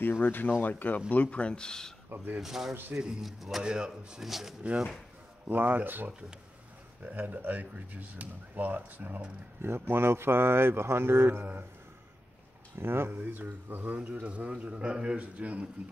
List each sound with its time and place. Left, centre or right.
0.0 s speech: left; by 2.0 s centre
2.0 s speech: right
2.4 s a man's voice: centre
3.6 s speech: centre
4.2 s a man's voice: centre
5.5 s speech: right
9.6 s speech: right
12.7 s a man's voice: right